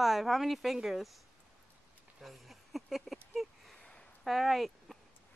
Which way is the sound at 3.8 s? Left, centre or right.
Centre.